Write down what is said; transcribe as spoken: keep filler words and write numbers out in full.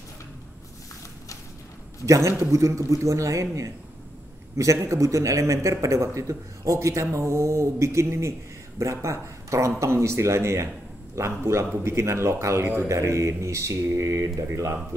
Jangan kebutuhan-kebutuhan lainnya. Misalkan kebutuhan elementer pada waktu itu, oh kita mau bikin ini berapa trontong istilahnya ya, lampu-lampu bikinan lokal itu Oh, iya. dari nisin, dari lampu.